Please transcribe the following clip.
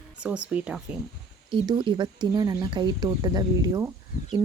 So sweet of him. ಇದು ಇವತ್ತಿನ ನನ್ನ ಕೈ ತೋಟದ ವಿಡಿಯೋ.